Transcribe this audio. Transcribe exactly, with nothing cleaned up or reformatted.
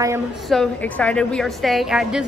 I am so excited. We are staying at Disney.